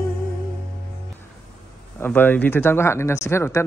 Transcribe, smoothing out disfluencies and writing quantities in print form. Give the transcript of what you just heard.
Và vì thời gian có hạn nên là xin phép được test.